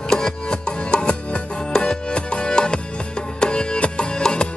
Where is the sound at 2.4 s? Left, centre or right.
Left.